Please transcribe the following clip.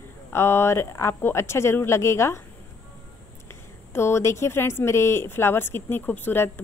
और आपको अच्छा ज़रूर लगेगा। तो देखिए फ्रेंड्स, मेरे फ्लावर्स कितनी खूबसूरत।